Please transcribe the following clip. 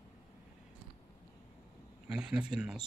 ونحن في النص.